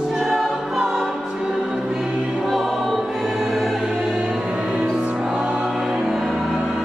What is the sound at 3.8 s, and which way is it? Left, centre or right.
Music, centre.